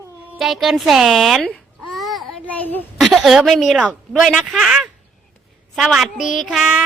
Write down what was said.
ใจเกินแสน เอออะไร เออไม่มีหรอกด้วยนะคะ สวัสดีค่ะ